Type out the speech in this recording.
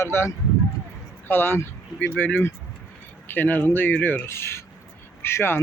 Kalan bir bölüm kenarında yürüyoruz. Şu an.